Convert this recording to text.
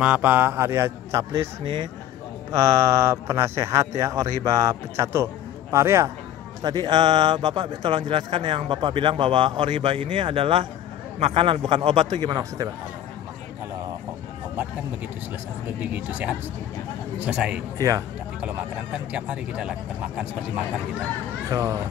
Pak Arya Caplis nih, penasehat ya Orhiba Pecatu. Pak Arya, tadi Bapak tolong jelaskan yang Bapak bilang bahwa Orhiba ini adalah makanan bukan obat tuh gimana maksudnya, Pak? Kalau obat kan begitu selesai, begitu sehat selesai. Iya. Tapi kalau makanan kan tiap hari kita lakukan makan seperti makan kita. Oh.